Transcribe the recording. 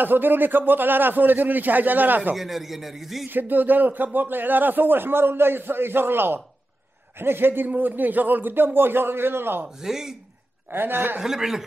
راسو، ديروا لي كبوط على راسو ولا ديروا لي شي حاجة على راسو. ناري ناري ناري زيد. شدوا داروا الكبوط على راسو والحمار ولا يجر اللور. حنا شادين من ودنين نجروا لقدام وهو يجر لنا اللور. زيد. أنا غلب عليك.